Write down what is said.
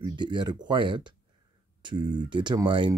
We are required to determine